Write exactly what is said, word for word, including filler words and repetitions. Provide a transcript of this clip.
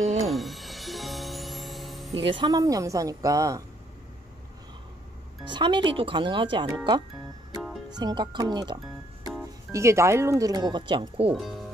이게 삼합염사니까 삼 밀리미터도 가능하지 않을까 생각합니다. 이게 나일론 들은 것 같지 않고.